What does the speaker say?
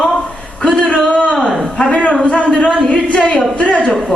그들은 바벨론 우상들은 일제히 엎드려졌고.